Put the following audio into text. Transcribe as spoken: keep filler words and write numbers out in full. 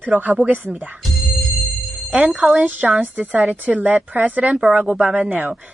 들어가 보겠습니다. Ann Collins Jones decided to let President Barack Obama know.